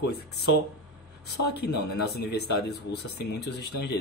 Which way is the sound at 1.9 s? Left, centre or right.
Left.